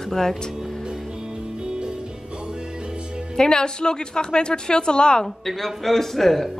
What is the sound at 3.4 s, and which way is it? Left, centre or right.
A woman's voice, left.